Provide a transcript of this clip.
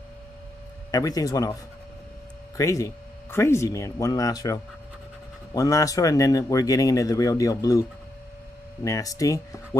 Everything's one off. Crazy. Crazy, man. One last row. One last row, and then we're getting into the real deal blue. Nasty.